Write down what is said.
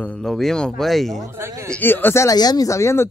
Lo vimos, pues. Y, o sea, la Yami sabiendo.